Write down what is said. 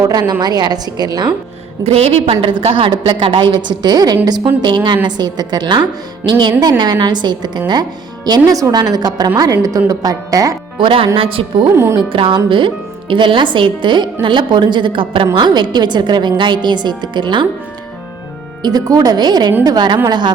Powder அந்த மாதிரி அரைச்சிக்கிடலாம். Gravy பண்ணுறதுக்காக அடுப்பில் கடாய் வச்சுட்டு 2 ஸ்பூன் தேங்காய் எண்ணெய் சேர்த்துக்கிடலாம். நீங்கள் எந்த எண்ணெய் வேணாலும் சேர்த்துக்கோங்க. எண்ணெய் சூடானதுக்கப்புறமா 2 துண்டு பட்டை, ஒரு அன்னாச்சி பூ, 3 கிராம்பு இதெல்லாம் சேர்த்து நல்லா பொரிஞ்சதுக்கு அப்புறமா வெட்டி வச்சுருக்கிற வெங்காயத்தையும் சேர்த்துக்கிடலாம். இது கூடவே 2 வரமிளகா.